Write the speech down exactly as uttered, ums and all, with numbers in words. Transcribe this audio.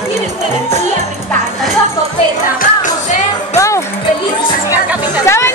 Tienen una energía, me encanta. Dos copetas, vamos, ¿eh? Vamos. Feliz.